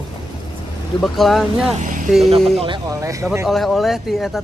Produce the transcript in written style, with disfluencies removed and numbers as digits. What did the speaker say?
Dibekalannya di Dapat oleh-oleh. Dapat oleh-oleh ti eta.